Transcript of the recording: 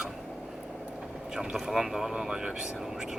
Camda falan da var lan, acayip sinir olmuştur.